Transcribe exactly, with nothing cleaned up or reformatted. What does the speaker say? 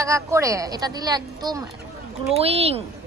টাকা করে। এটা দিলে একদম গ্লোয়িং।